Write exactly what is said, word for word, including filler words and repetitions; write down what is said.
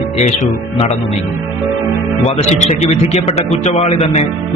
യേശു നടന്നു നീങ്ങി. വധശിക്ഷയ്ക്ക് വിധിക്കപ്പെട്ട കുറ്റവാളി തന്നെ.